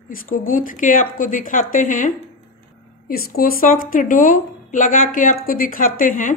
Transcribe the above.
इसको गूंथ के आपको दिखाते हैं। इसको सख्त डो लगा के आपको दिखाते हैं।